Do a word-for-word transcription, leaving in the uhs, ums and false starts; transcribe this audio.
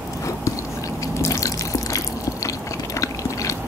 (no speech)